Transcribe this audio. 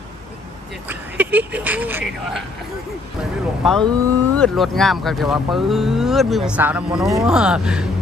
ปื๊ด รถงามคักแต่ว่า ปื๊ด มีผู้สาวนำบ่เนาะ